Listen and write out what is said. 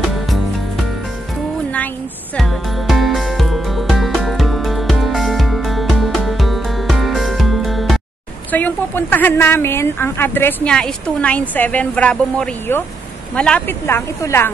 297. So yung pupuntahan namin, ang address niya is 297 Bravo Murillo. Malapit lang, ito lang.